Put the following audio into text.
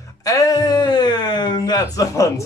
And that's a fun